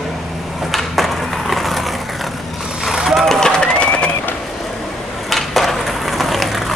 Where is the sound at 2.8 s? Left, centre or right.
Centre.